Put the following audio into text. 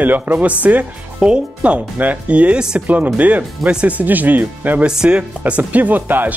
Melhor para você ou não, né? E esse plano B vai ser esse desvio, né? Vai ser essa pivotagem.